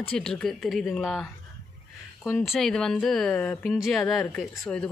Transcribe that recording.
இருக்கு, தெரியுதுங்களா? கொஞ்சம் இது வந்து பிஞ்சியாக தான் இருக்குது. ஸோ இது.